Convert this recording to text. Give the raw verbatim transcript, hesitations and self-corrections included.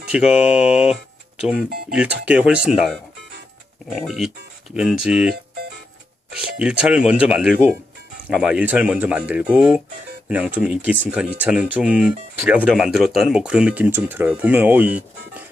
티가 좀 일 차 게 훨씬 나아요. 어, 이, 왠지 일 차를 먼저 만들고, 아마 일 차를 먼저 만들고 그냥 좀 인기 있으니까 이 차는 좀 부랴부랴 만들었다는 뭐 그런 느낌이 좀 들어요. 보면 어, 이